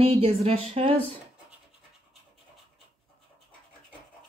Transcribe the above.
4000-eshez.